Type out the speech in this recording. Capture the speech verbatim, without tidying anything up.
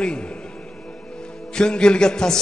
Ko'ngilga.